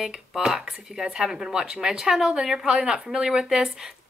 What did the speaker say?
Box. If you guys haven't been watching my channel, then you're probably not familiar with this.